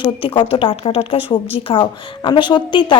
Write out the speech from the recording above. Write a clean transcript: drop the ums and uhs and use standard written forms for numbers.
সত্যি কত টাটকা টাটকা সবজি খাও। আমরা সত্যিই তাই।